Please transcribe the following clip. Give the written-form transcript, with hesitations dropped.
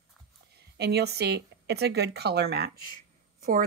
And you'll see it's a good color match for